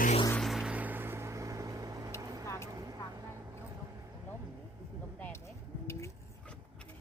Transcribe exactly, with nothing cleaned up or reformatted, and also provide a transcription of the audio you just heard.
กลางลงกลางได้ลมลม ลมลมแดดเลย